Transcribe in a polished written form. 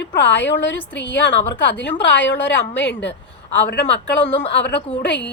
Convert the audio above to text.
പ്രായമുള്ളൊരു സ്ത്രീയാണ്, അവർക്ക് അതിലും പ്രായമുള്ള ഒരു അമ്മയുണ്ട്. അവരുടെ മക്കളൊന്നും അവരുടെ കൂടെ ഇല്ല.